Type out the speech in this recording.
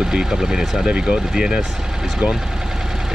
Be a couple of minutes. There we go. The DNS is gone.